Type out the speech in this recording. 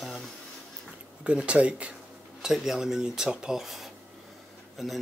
We're going to take the aluminium top off and then